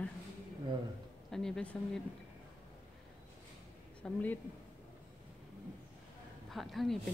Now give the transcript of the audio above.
เออ อันนี้เป็นสำริด สำริด พระทางนี้เป็น